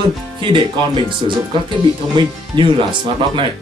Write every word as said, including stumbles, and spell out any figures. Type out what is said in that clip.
Khi để con mình sử dụng các thiết bị thông minh như là Smartbox này.